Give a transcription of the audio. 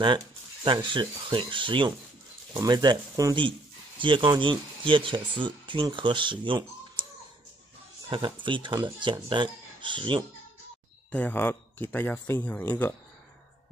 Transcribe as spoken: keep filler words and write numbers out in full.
单，但是很实用。我们在工地接钢筋、接铁丝均可使用。看看，非常的简单实用。大家好，给大家分享一个。